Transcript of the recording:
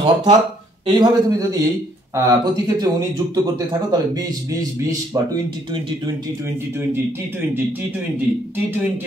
অর্থাৎ এইভাবে তুমি যদি প্রতি ক্ষেত্রে 19 যুক্ত করতে থাকো তাহলে 20 20 20 বা 20 20 20 20 20 T 20 T 20 T 20।